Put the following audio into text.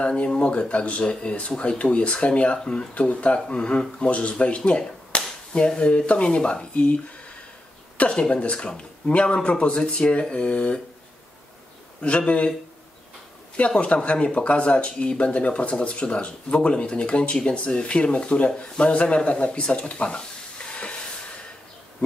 Nie mogę tak, że słuchaj, tu jest chemia, tu tak, możesz wejść. Nie, nie, to mnie nie bawi i też nie będę skromny. Miałem propozycję, żeby jakąś tam chemię pokazać i będę miał procent od sprzedaży. W ogóle mnie to nie kręci, więc firmy, które mają zamiar tak napisać, odpada.